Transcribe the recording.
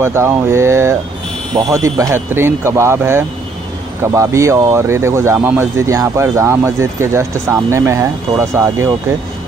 बताऊं, ये बहुत ही बेहतरीन कबाब है, कबाबी। और ये देखो जामा मस्जिद, यहाँ पर जामा मस्जिद के जस्ट सामने में है, थोड़ा सा आगे होके।